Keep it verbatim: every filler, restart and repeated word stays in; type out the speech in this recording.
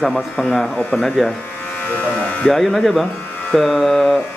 Sama setengah open aja. Diayun aja bang ke.